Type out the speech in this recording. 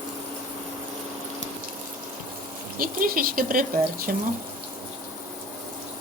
І трішечки приперчимо.